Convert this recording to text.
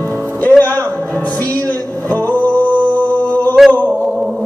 Yeah, I'm feeling old.